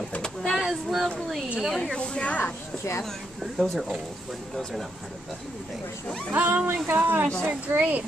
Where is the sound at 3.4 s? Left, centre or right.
Centre.